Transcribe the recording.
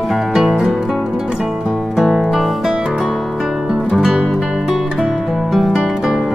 (no speech)